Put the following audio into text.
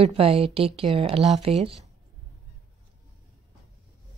Goodbye, take care, Allah Hafiz.